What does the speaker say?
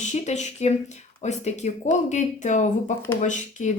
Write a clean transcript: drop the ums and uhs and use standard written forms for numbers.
Щіточки, ось такі Colgate в упаковочці.